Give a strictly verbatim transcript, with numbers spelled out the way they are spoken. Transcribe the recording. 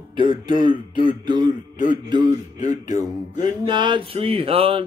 Do, do, do, do, do, do, do, do. Good night, sweetheart.